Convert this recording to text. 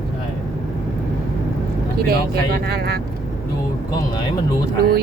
ใช่ พี่แดงแกก็น่ารัก ดูกล้องไหนมันรู้ถ่าย ดู